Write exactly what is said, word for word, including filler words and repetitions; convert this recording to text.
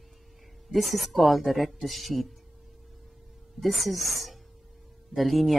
This is called the rectus sheath. This is the linea.